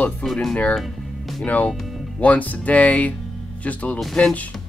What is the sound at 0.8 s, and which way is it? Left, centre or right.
Music, centre.